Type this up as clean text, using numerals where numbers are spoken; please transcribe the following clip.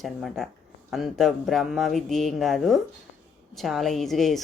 అనమాట. అంత బ్రహ్మ విద్య ఏం కాదు, చాలా ఈజీగా.